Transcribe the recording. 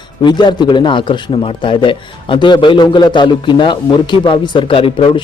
ವಿದ್ಯಾರ್ಥಿಗಳನ್ನು ಆಕರ್ಷಣೆ ಮಾಡ್ತಾ ಇದೆ. ಅಂತೆಯೇ ಬೈಲಹೊಂಗಲ ತಾಲೂಕಿನ ಮುರ್ಕಿಬಾವಿ ಸರ್ಕಾರಿ ಪ್ರೌಢ.